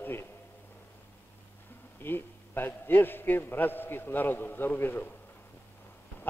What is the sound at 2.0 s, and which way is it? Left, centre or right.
A man's voice, left.